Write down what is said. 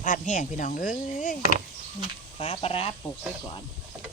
ผัดแห้งพี่น้องเอ้ย ฝาปลาร้าปกไว้ก่อน